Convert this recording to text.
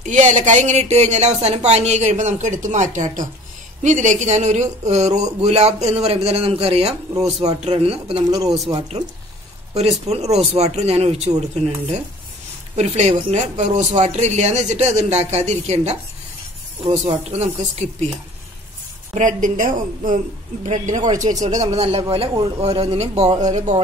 ഈ ഏലക്കായ ഇങ്ങനെ ഇട്ട് കഴിഞ്ഞാൽ അവസാനം പാനിയായി കഴിയുമ്പോൾ നമുക്ക് എടുത്ത് മാറ്റാം കേട്ടോ. ഇനി ഇതിലേക്ക് ഞാനൊരു ഗുലാബ് എന്ന് പറയുമ്പോൾ തന്നെ നമുക്കറിയാം റോസ് വാട്ടർ ആണ്. അപ്പോൾ നമ്മൾ റോസ് വാട്ടറും ഒരു സ്പൂൺ റോസ് വാട്ടറും ഞാൻ ഒഴിച്ചു കൊടുക്കുന്നുണ്ട് ഒരു ഫ്ലേവറിന്. ഇപ്പോൾ റോസ് വാട്ടർ ഇല്ലയെന്ന് വെച്ചിട്ട് അത് ഉണ്ടാക്കാതിരിക്കേണ്ട, റോസ് വാട്ടർ നമുക്ക് സ്കിപ്പ് ചെയ്യാം. ബ്രെഡിനെ കുഴച്ച് വെച്ചുകൊണ്ട് നമ്മൾ നല്ലപോലെ ഓരോന്നിനെയും ഓരോ ബോൾ.